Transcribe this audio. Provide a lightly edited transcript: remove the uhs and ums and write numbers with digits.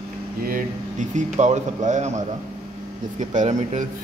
ये DC power supply है हमारा, जिसके पैरामीटर्स।